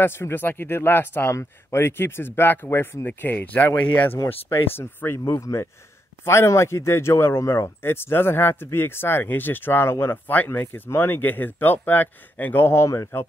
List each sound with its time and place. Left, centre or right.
0.0 s a man's voice: left